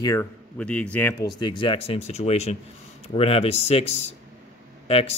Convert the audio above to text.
Here with the examples, the exact same situation. We're going to have a 6x.